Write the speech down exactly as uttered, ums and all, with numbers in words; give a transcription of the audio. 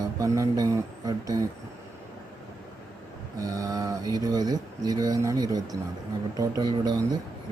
பன்னெண்டு எட்டு இருபது, இருபது நாலு இருபத்தி நாலு. அப்போ டோட்டல் விட வந்து.